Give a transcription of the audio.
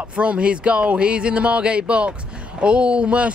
From his goal, he's in the Margate box. Almost.